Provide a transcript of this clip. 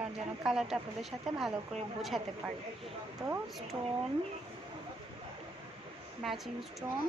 যেন কালারটা আপনাদের সাথে ভালো করে বোঝাতে পারি। তো stone, matching stone.